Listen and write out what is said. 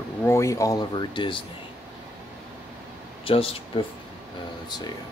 Roy Oliver Disney. Just before, let's see.